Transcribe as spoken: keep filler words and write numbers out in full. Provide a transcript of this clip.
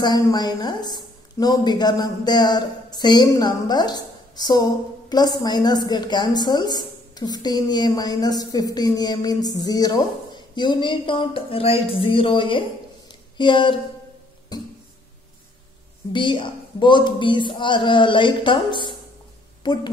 And minus, no bigger number, they are same numbers. So plus minus get cancels. fifteen a minus fifteen a means zero. You need not write zero a. Here B, both B's are uh, like terms. Put